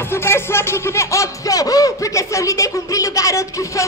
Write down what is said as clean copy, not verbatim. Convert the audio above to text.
Faço verso aqui que não é óbvio, porque se eu lidei com brilho, garanto que foi.